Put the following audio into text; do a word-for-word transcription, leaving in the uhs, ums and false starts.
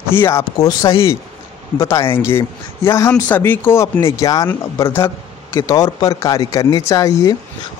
ही आपको सही बताएंगे। यह हम सभी को अपने ज्ञान वर्धक के तौर पर कार्य करनी चाहिए।